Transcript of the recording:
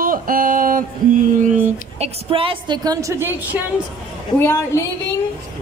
Express the contradictions we are living.